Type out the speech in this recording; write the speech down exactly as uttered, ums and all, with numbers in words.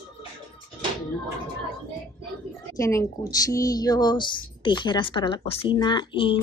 Tienen cuchillos, tijeras para la cocina en